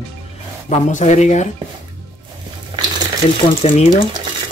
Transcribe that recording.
Vamos a agregar el contenido.